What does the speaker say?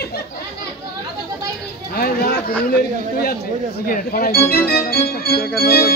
হ্যাঁ, রুলের।